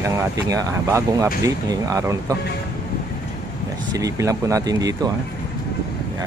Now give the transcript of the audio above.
Ang ating bagong update ngayong araw na to. Yes, silipin lang po natin dito ha. Yan.